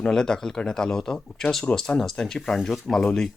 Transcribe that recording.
रुग्णालयात दाखल करण्यात आलं होतं. उपचार सुरू असतानाच त्यांची प्राणज्योत मालवली.